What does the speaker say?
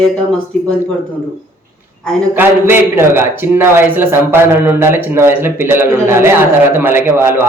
లేక మస్తు ఇబ్బంది పడుతుండ్రు. ఆయన కానీ నువ్వే చెప్పినావుగా, చిన్న వయసులో సంపాదన ఉండాలి, చిన్న వయసులో పిల్లలను ఉండాలి, ఆ తర్వాత మళ్ళీ వాళ్ళు.